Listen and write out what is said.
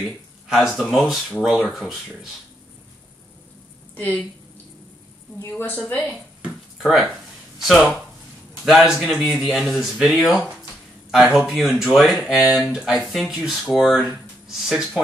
Has the most roller coasters? The US of A. Correct. So, that is going to be the end of this video. I hope you enjoyed, and I think you scored 6.